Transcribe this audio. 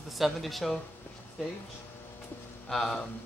The 70 Show stage.